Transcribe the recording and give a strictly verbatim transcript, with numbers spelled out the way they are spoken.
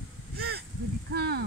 Baby, come.